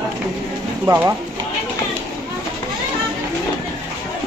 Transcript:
বাবা।